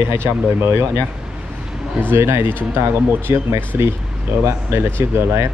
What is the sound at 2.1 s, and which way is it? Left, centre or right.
Speech, right.